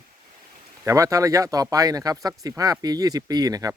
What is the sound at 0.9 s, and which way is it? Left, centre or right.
Speech, right.